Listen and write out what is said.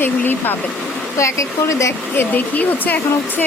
এগুলিই পাবেন। তো এক এক করে দেখি হচ্ছে এখন হচ্ছে।